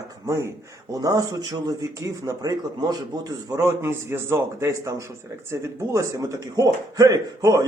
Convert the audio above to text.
Ми. У нас у чоловіків, наприклад, може бути зворотній зв'язок, десь там щось ерекція відбулася, ми такі: хо, гей, хо.